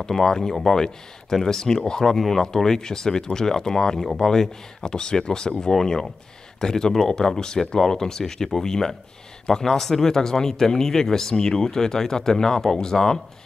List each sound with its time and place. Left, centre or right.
0.1 s speech: centre
2.1 s speech: centre